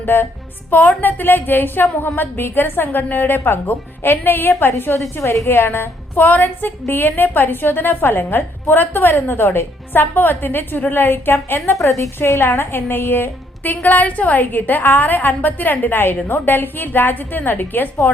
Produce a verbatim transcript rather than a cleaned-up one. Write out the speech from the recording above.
സ്ഫോടനത്തിലെ ജെയ്ഷെ മുഹമ്മദ് ഭീകര സംഘടനയുടെ പങ്കും N I A പരിശോധിച്ചു വരികയാണ്. Forensic D N A പരിശോധനാ ഫലങ്ങൾ പുറത്തുവരുന്നതോടെ സംഭവത്തിന്റെ ചുരുളഴിക്കാം എന്ന പ്രതീക്ഷയിലാണ് N I A. തിങ്കളാഴ്ച വൈകിട്ട് ആറ് അൻപത്തിരണ്ടിനായിരുന്നു ഡൽഹിയിൽ രാജ്യത്തെ നടുക്കിയ സ്ഫോടനം.